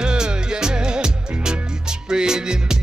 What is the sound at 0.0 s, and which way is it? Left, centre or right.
Music, right.